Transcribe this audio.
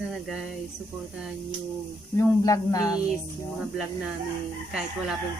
Sana guys, supportahan nyo. Yung vlog namin. Please, yung mga vlog namin. Kahit wala pong